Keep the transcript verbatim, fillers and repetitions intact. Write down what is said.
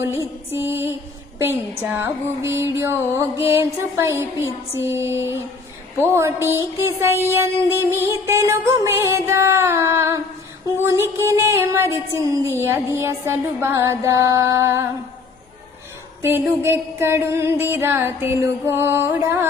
ఇచ్చి పెంచావు video games పై పిచ్చి. పోటీకి సయ్యంది మీ తెలుగు మీద, ఉనికినే మరిచింది అది అసలు బాధ. తెలుగెక్కడుందిరా తెలుగోడా.